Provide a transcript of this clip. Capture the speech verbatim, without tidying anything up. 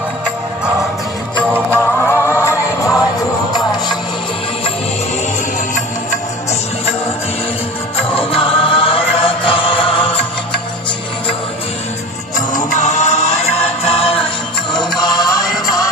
আমি তোমায় ভালোবাসি। চিরদিন তোমার আকাশ, চিরদিন তোমার আকাশ, তোমার।